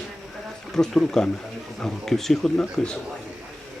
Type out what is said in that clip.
Просто руками. А руки всіх однакові.